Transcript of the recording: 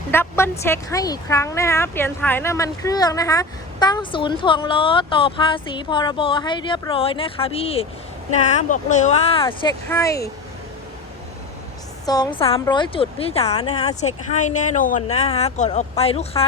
Double check ให้อีกครั้งนะคะ เปลี่ยนถ่ายน้ำมันเครื่องนะคะ ตั้งศูนย์ถ่วงล้อต่อภาษีพรบให้เรียบร้อยนะคะพี่นะบอกเลยว่าเช็คให้200-300 จุดพี่จ๋านะคะ เช็คให้แน่นอนนะคะก่อนออกไปลูกค้า